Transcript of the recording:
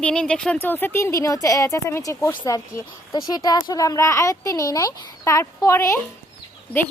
দিন ইনজেকশন চলছে, 3 দিনেও চেঁচামেচি করছে আর কি। তো সেটা আসলে আমরা আয়ত্তে নেই নাই। তারপরে দেখি।